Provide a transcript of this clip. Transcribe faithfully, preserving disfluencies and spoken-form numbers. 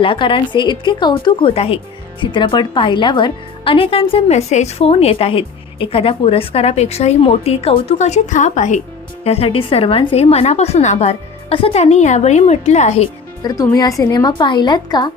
कलाकारांचे इतके कौतुक होत आहे. चित्रपट पाहिल्यावर अनेकांचे मेसेज, फोन येत आहेत. एखाद्या पुरस्कारापेक्षाही मोठी कौतुकाची थाप आहे. यासाठी सर्वांचे मनापासून आभार, असं त्यांनी यावेळी म्हटलं आहे. तर तुम्ही हा सिनेमा पाहिलात का?